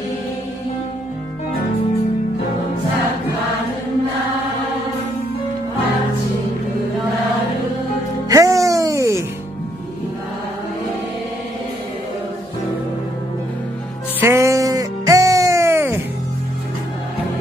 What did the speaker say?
헤이! 새.